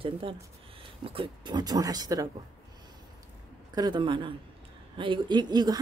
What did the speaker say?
된다. 뭐, 그, 쫄쫄 하시더라고. 그러더만은, 아, 이거.